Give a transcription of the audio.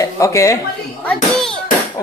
Okay.